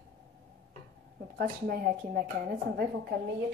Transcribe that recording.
مبقاش مايها كما كانت. نضيفوا كمية.